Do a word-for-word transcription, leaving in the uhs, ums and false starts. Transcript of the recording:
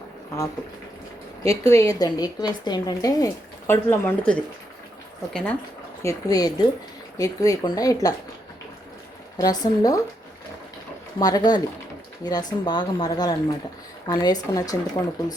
ఆకు ఎక్కువ వేయొద్దండి. ఎక్కువ వేస్తే ఏంటంటే కడుపులో మండుతుంది, ఓకేనా? ఎక్కువ వేయద్దు. ఎక్కువ వేయకుండా ఇట్లా రసంలో మరగాలి. ఈ రసం బాగా మరగాలన్నమాట. మనం వేసుకున్న చింతపండు పులుసు.